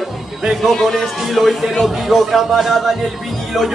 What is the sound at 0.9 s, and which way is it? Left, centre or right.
A man's voice, centre.